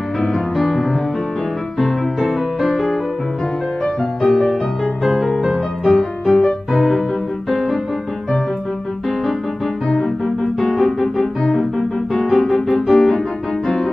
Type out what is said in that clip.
(no speech)